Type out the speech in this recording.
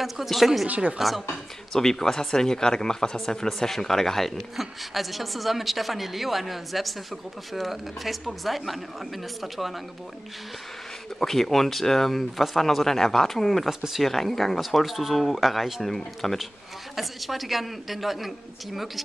Ganz kurz. Ich stell dir Fragen. Achso. So, Wiebke, was hast du denn hier gerade gemacht? Was hast du denn für eine Session gerade gehalten? Also ich habe zusammen mit Stefanie Leo eine Selbsthilfegruppe für Facebook-Seitenadministratoren angeboten. Okay, und was waren da so deine Erwartungen? Mit was bist du hier reingegangen? Was wolltest du so erreichen damit? Also ich wollte gerne den Leuten die Möglichkeit